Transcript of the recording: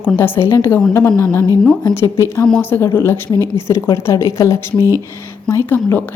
సైలెంట్గా ఉండమన్నానా నిన్ను అని చెప్పి ఆ మోసగాడు లక్ష్మిని విసిరి కొడతాడు. ఇక లక్ష్మి మైకంలో.